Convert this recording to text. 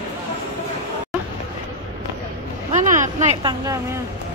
Mana naik tangganya?